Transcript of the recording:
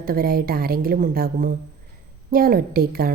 ത്തവരായിട്ട് ആരെങ്കിലും ഉണ്ടാകുമോ? ഞാൻ ഒറ്റയ്ക്കാണ്.